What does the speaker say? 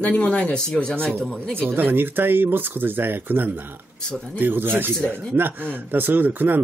何もないのは修行じゃないと思うよね、きっとね。そう、だから肉体持つこと自体が苦難な、そうだね。っていうことらしいから。窮屈だよね。な、だからそういうことで苦難。